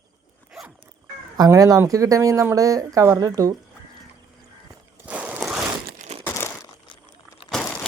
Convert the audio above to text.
അങ്ങനെ നമുക്ക് കിട്ടിയ മീൻ നമ്മൾ കവറിലിട്ടു.